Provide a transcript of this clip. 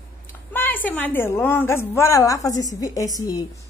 Mas sem mais delongas, bora lá fazer esse.